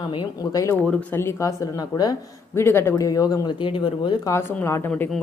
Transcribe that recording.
அமையும். உங்கள் கையில் ஒரு சல்லி காசு இல்லைன்னா கூட வீடு கட்டக்கூடிய யோகம் உங்களை தேடி வரும்போது காசும் உங்களை ஆட்டோமேட்டிக்காக.